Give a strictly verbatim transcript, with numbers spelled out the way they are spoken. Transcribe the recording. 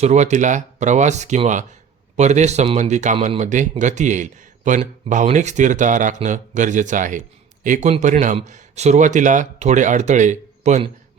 सुरुवातीला प्रवास किंवा परदेश संबंधी कामांमध्ये गती येईल, पण भावनिक स्थिरता राखणं गरजेचं आहे. एकूण परिणाम: सुरुवातीला थोडे अडथळे, पण.